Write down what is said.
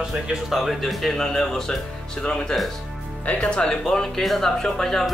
Να συνεχίσω στα βίντεο και να ανέβω σε συνδρομητές. Έκατσα λοιπόν και είδα τα πιο παλιά.